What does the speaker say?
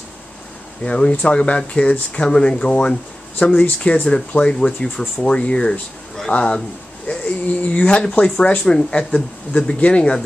Yeah, when you talk about kids coming and going, some of these kids that have played with you for 4 years, right. You had to play freshmen at the beginning of